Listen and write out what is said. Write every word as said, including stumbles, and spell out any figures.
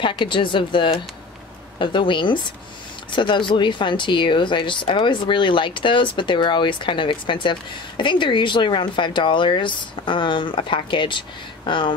Packages of the of the wings. So those will be fun to use. I just, I've always really liked those, but they were always kind of expensive. I think they're usually around five dollars um, a package. Um,